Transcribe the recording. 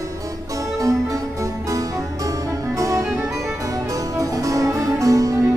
(no speech)